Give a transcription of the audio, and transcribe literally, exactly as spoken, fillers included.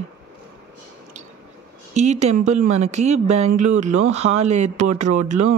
ఈ టెంపుల్ మనకి బెంగళూరులో హాల్ ఎయిర్పోర్ట్ రోడ్లో.